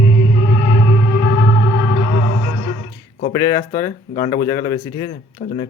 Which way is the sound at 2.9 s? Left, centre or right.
Centre.